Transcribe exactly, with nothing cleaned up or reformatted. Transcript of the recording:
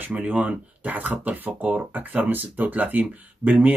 مليون تحت خط الفقر، أكثر من ستة وثلاثين بالمئة.